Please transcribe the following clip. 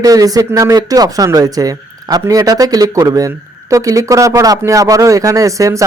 Reset নামে একটি option রয়েছে, আপনি এটাতে ক্লিক করবেন। তো ক্লিক করার পর আপনি আবারও এখানে সেম।